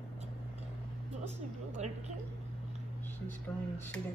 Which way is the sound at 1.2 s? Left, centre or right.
Centre.